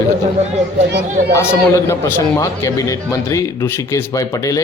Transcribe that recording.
હતું. આ સમૂહ લગ્ન પ્રસંગમાં કેબિનેટ મંત્રી ઋષિકેશભાઈ પટેલે.